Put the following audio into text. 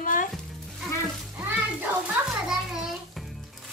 Ơi. Đồ bắp ở đây nè.